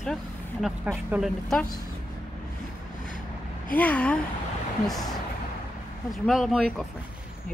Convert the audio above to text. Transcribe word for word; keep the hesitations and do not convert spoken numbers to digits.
Terug. En nog een paar spullen in de tas. Ja, dus dat is wel een mooie koffer.